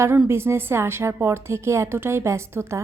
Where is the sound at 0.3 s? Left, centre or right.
Right.